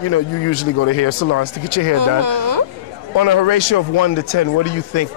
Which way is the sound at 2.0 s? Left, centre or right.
Right.